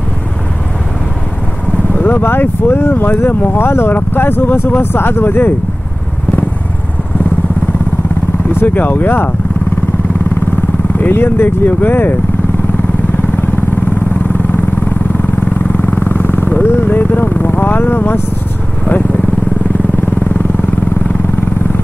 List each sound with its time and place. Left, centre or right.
2.0 s speech: left
8.5 s speech: left
11.0 s speech: left
15.7 s vehicle: left
16.6 s vehicle: left
16.9 s vehicle: left